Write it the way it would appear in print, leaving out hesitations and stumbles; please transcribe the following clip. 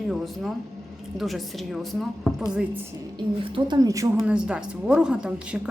Серйозно, дуже серйозно позиції. І ніхто там нічого не здасть. Ворога там чекає.